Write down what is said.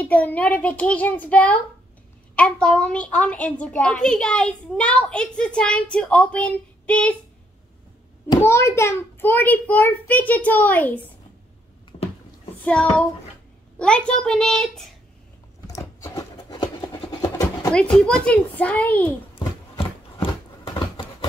The notifications bell and follow me on Instagram. Okay guys, now it's the time to open this more than 44 fidget toys. So let's open it. Let's see what's inside.